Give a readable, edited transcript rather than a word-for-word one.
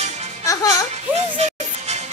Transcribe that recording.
Uh-huh. Who's this?